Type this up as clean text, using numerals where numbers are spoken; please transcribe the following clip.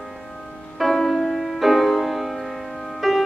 (no speech)